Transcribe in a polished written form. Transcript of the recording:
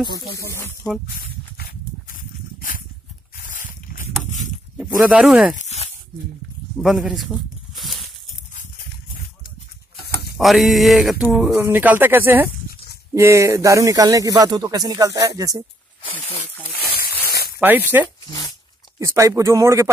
खोल। ये पूरा दारू है, बंद कर इसको। और ये तू निकालता कैसे है? ये दारू निकालने की बात हो तो कैसे निकालता है? जैसे पाइप से, इस पाइप को जो मोड़ के।